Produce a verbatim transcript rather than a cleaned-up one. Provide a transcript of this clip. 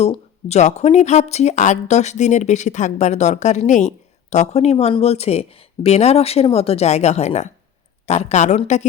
যখনই ভাবছি আট দশ দিনের বেশি থাকবার দরকার নেই, তখনই মন বলছে বেনারসের মতো জায়গা হয় না। তার কারণটা কি?